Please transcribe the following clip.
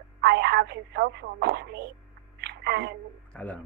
I have his cell phone with me, and Hold on.